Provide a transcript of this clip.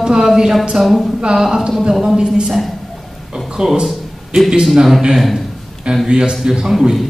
Výrobcov v automobilovom biznise. Of course, it is not an end, and we are still hungry.